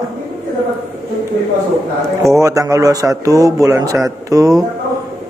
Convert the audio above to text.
Oh, tanggal 21 bulan 1.